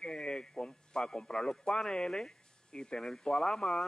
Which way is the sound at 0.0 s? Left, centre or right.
Centre.